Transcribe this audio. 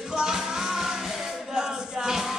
Cloud in the sky.